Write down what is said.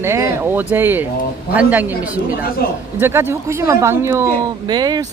오재일 단장님이십니다. 이제까지 후쿠시마 방류 매일.